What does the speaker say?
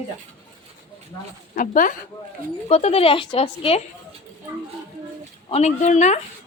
আব্বা, কত দূরে আসছো আজকে? অনেক দূর না?